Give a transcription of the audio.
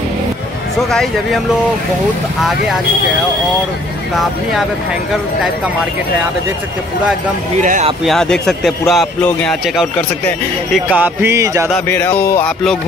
So guys अभी हम लोग बहुत आगे आ चुके हैं और काफ़ी यहाँ पे भयंकर टाइप का मार्केट है। यहाँ पे देख सकते हैं पूरा एकदम भीड़ है। आप यहाँ देख सकते हैं पूरा, आप लोग यहाँ चेकआउट कर सकते हैं कि काफ़ी ज़्यादा भीड़ है। तो आप लोग।